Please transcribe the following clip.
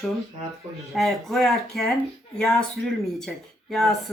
Kağıt koymayacağız. Koyarken yağ sürülmeyecek. Yağsız.